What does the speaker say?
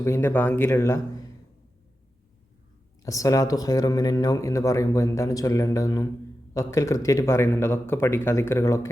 സുബ്ഹിന്റെ ബാങ്കിലുള്ള അസ്സലാത്തു ഖൈറു മിനന്നൗം എന്ന് പറയുമ്പോൾ എന്താണ് ചൊല്ലേണ്ടതെന്നും അതൊക്കെ കൃത്യമായിട്ട് പറയുന്നുണ്ട്. അതൊക്കെ പഠിക്കുക, ദിക്റുകളൊക്കെ.